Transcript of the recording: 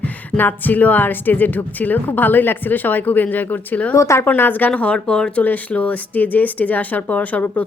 নাচছিল আর স্টেজে ঢুকছিল, খুব ভালোই লাগছিল, সবাই খুব এনজয় করছিল। তো তারপর নাচ গান হওয়ার পর চলে আসলো স্টেজে। স্টেজে আসার পর সর্বপ্রথম।